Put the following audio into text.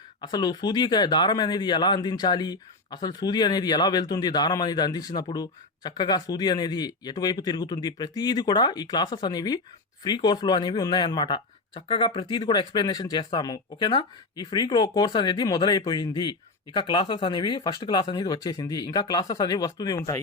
అసలు సూది దారం అనేది ఎలా అందించాలి, అసలు సూది అనేది ఎలా వెళ్తుంది, దారం అనేది అందించినప్పుడు చక్కగా సూది అనేది ఎటువైపు తిరుగుతుంది, ప్రతీది కూడా ఈ క్లాసెస్ అనేవి ఫ్రీ కోర్సులో అనేవి ఉన్నాయన్నమాట. చక్కగా ప్రతీది కూడా ఎక్స్ప్లెనేషన్ చేస్తాము. ఓకేనా? ఈ ఫ్రీ కోర్స్ అనేది మొదలైపోయింది. ఇక క్లాసెస్ అనేవి ఫస్ట్ క్లాస్ అనేది వచ్చేసింది. ఇంకా క్లాసెస్ అనేవి వస్తూనే ఉంటాయి.